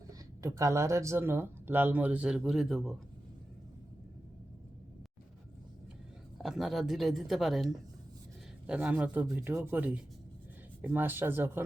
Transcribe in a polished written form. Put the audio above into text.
একটু কালারের জন্য লাল মরিচের গুঁড়ি দেবো। আপনারা দিলে দিতে পারেন, কারণ আমরা তো ভিডিও করি। এই মাছটা যখন